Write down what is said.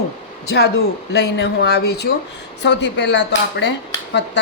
જાદુ લઈને હું આવી છું. સૌથી પહેલાં તો આપણે પત્તા.